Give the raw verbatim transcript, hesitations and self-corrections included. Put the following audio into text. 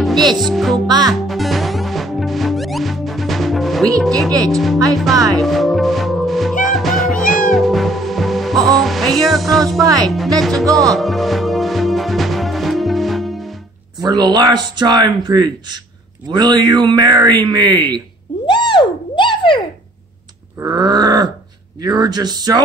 This, Koopa. We did it! High five! Uh-oh, I hear close by. Let's go. For the last time, Peach, will you marry me? No, never! Urgh, you're just so